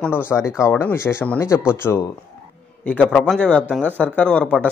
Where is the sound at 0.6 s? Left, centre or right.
Left.